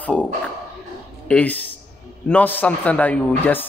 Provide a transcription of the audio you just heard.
Folk is not something that you just